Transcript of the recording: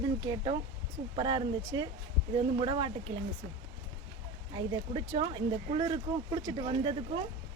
கேட்டோம், சூப்பராக இருந்துச்சு. இது வந்து முடவாட்டு கிழங்கு சூப். இதை குடித்தோம். இந்த குளிருக்கும் குளிச்சுட்டு வந்ததுக்கும்.